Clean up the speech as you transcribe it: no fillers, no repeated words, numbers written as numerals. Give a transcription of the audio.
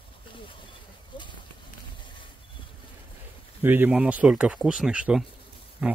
Видимо, настолько вкусный, что...